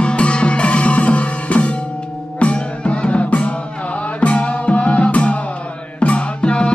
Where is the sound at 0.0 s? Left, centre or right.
Left.